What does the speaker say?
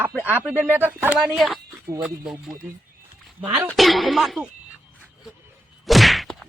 આપણે બેન મેટર કરવાની હે. તું વળી બહુ બોલી. મારું. માર તું.